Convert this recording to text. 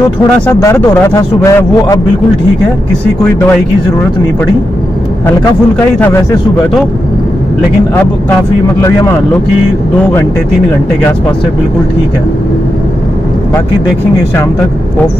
तो थोड़ा सा दर्द हो रहा था सुबह, वो अब बिल्कुल ठीक है, किसी कोई दवाई की ज़रूरत नहीं पड़ी। हल्का फुल्का ही था वैसे सुबह तो, लेकिन अब काफ़ी मतलब ये मान लो कि 2 घंटे 3 घंटे के आसपास से बिल्कुल ठीक है। बाकी देखेंगे शाम तक, ऑफ।